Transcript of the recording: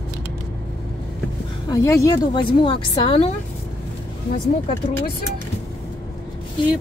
А я еду, возьму Оксану, возьму Катрусю и